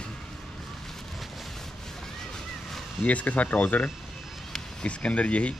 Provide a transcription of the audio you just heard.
ये इसके साथ ट्राउज़र है, इसके अंदर यही।